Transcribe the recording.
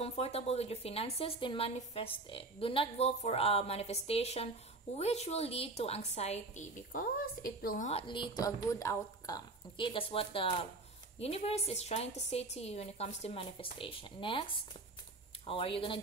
Comfortable with your finances, then manifest it. Do not go for a manifestation which will lead to anxiety, because it will not lead to a good outcome. Okay, that's what the universe is trying to say to you when it comes to manifestation. Next, how are you going to